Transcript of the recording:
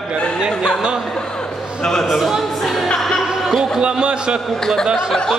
Не, но. Давай, давай. Кукла Маша, кукла Даша.